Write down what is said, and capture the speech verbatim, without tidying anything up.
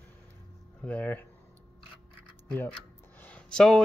There. Yep. So.